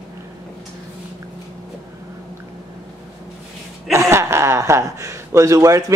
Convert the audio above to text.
Was it worth me?